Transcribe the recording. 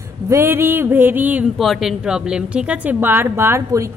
Very very important problem, ঠিক আছে? বারবার পরীক্ষা।